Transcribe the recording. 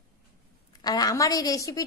আর আমার এই রেসিপি।